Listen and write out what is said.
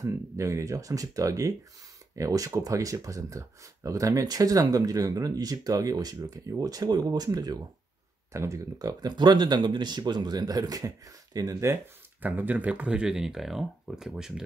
내용이 되죠. 30 더하기 50 곱하기 10%. 그 다음에 최저 담금질 정도는 20 더하기 50 이렇게. 이거 최고 요거 보시면 되죠. 이거. 담금질 정도가. 그다음 불완전 담금질은 15 정도 된다 이렇게 돼 있는데 담금질은 100% 해줘야 되니까요. 그렇게 보시면 될.